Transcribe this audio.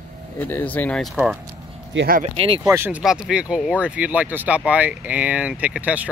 It is a nice car. If you have any questions about the vehicle, or if you'd like to stop by and take a test drive,